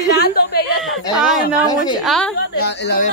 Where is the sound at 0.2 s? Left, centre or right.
Left.